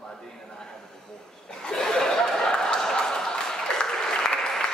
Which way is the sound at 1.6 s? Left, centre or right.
Left.